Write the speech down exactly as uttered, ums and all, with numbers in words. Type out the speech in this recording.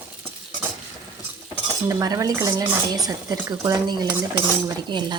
இந்த மரவள்ளி கிழங்குல நிறைய சத்து இருக்குது. குழந்தைங்கள்லேருந்து பெரியவங்க வரைக்கும் எல்லா.